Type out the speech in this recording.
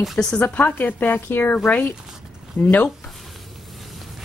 This is a pocket back here, right? Nope.